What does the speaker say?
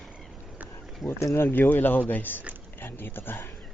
Buti na nag-UL ako guys. Ayan, dito ka.